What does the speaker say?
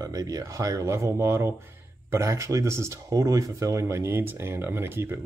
maybe a higher level model. But actually, this is totally fulfilling my needs, and I'm going to keep it.